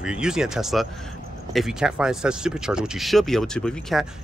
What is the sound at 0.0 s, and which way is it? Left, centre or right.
Speech, centre.